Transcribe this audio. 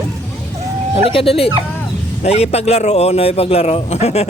Halika, dali. Nakikipaglaro, oh, nakikipaglaro.